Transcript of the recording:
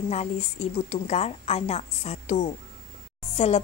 Jurnalis ibu tunggal anak satu.